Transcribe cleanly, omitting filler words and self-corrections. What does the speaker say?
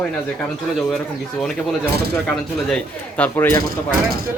হয় না যে কারেন্ট চলে যাবো এরকম কিছু? অনেকে বলে যে হঠাৎ করে কারেন্ট চলে যায়, তারপরে ইয়া করতে পারে না।